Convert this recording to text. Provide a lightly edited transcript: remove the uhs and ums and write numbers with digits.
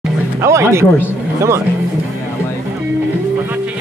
On course. Come on.